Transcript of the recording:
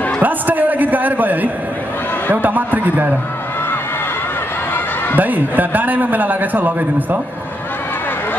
Last एउटा गीत गाएर गयो है, एउटा मात्रै गीत गाएर। दाइ त्यहाँ डाँडैमा मेला लागेको छ, लगाइदिनुहोस् त।